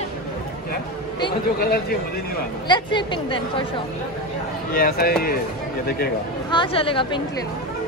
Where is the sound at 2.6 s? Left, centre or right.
Centre.